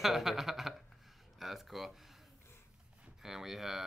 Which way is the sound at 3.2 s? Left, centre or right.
Centre.